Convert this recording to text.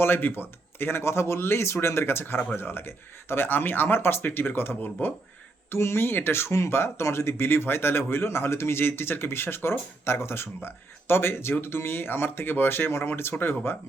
বলাই বিপদ, এখানে কথা বললেই স্টুডেন্টদের কাছে খারাপ হয়ে যাওয়া লাগে। তবে আমি আমার পার্সপেক্টিভের কথা বলবো, তুমি এটা শুনবা, তোমার যদি বিলিভ হয় তাহলে হইলো, না হলে তুমি যে টিচারকে বিশ্বাস করো তার কথা শুনবা। তবে যেহেতু তুমি আমার থেকে বয়সে মোটামুটি ছোটই হবা।